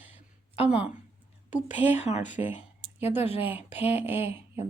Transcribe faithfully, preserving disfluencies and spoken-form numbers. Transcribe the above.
Ama bu P harfi ya da R, P E ya